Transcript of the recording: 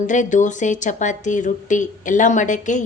ಅಂದರೆ ದೋಸೆ, ಚಪಾತಿ, ರೊಟ್ಟಿ ಎಲ್ಲ ಮಾಡೋಕ್ಕೆ.